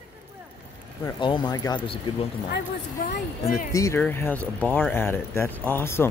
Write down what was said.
Where? Oh my God, there's a Goodwill in the mall. I was right. And the theater has a bar at it. That's awesome.